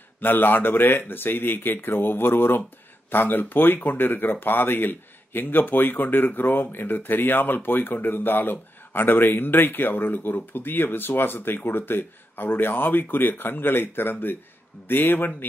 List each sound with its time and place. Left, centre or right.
0.2 s speech: left